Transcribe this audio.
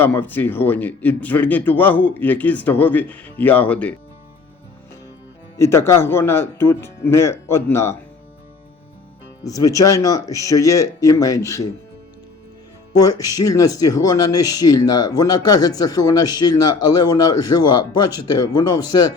В цій гроні. І зверніть увагу, які здорові ягоди. І така грона тут не одна. Звичайно, що є і менші. По щільності грона не щільна. Вона кажеться, що вона щільна, але вона жива. Бачите, воно все.